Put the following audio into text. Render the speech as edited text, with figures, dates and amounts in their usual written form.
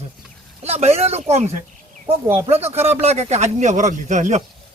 એટલે બૈરાનું કોમ છે, કોક વાપરે તો ખરાબ લાગે કે આજને વરસ લીધા લ્યો.